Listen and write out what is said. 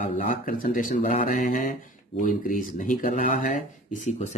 Lakh concentration बढ़ा रहे हैं, वो इंक्रीज नहीं कर रहा है। इसी को।